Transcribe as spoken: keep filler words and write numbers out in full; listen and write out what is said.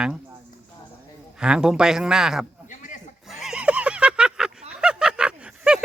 าง หางผมไปข้างหน้าครับ